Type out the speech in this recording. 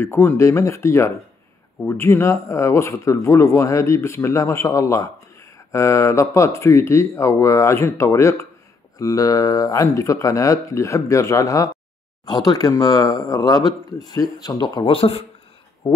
يكون دائما اختياري. وجينا وصفة ال vol-au-vent هذه، بسم الله ما شاء الله. La pâte feuilletée أو عجينة التوريق عندي في القناة، اللي يحب يرجع لها نحط لكم الرابط في صندوق الوصف.